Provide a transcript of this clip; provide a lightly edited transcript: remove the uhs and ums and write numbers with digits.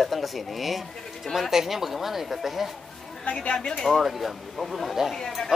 Datang ke sini, cuman tehnya bagaimana nih tetehnya? Lagi diambil kayaknya. Oh, lagi diambil. Oh, belum ada.